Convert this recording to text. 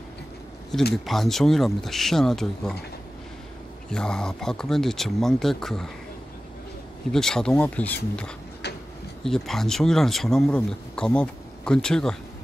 이름이 반송이랍니다. 희한하죠, 이거. 이야, 파크밴드 전망데크 204동 앞에 있습니다. 이게 반송이라는 소나무랍니다. 가마 근처가.